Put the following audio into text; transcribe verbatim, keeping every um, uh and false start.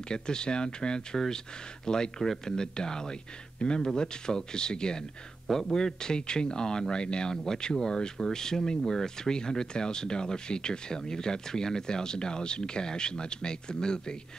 Get the sound transfers, light grip, and the dolly. Remember, let's focus again. What we're teaching on right now and what you are is we're assuming we're a three hundred thousand dollar feature film. You've got three hundred thousand dollars in cash, and let's make the movie.